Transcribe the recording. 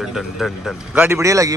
Done done done. गाड़ी बढ़िया लगी।